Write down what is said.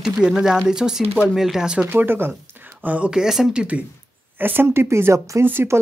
SMTP हेर्न जाँदैछौँ, simple mail transfer protocol. Okay, SMTP. SMTP is a principal.